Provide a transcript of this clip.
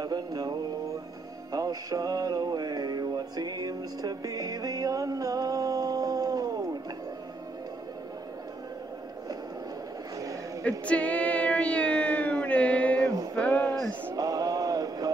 Know. I'll shut away what seems to be the unknown. Dear universe. I've